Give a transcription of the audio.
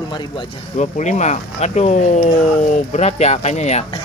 25.000 aja. 25. Aduh, berat ya kayaknya ya.